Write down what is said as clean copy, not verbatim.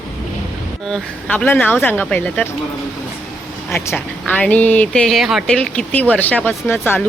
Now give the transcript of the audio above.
आपलं नाव सांगा पहिलं तर. अच्छा, आणि इथे हे हॉटेल किती वर्षापासून चालू?